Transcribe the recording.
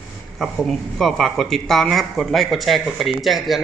ครับผมก็ฝากกดติดตามนะครับ กดไลค์กดแชร์กดกระดิ่งแจ้งเตือน